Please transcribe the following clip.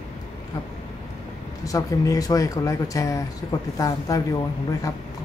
ครับ ถ้าชอบคลิปนี้ก็ช่วยกดไลค์กดแชร์ช่วยกดติดตามใต้วิดีโอให้ผมด้วยครับ